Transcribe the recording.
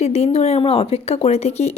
দিন ধরে আমরা অপেক্ষা করে থাকি।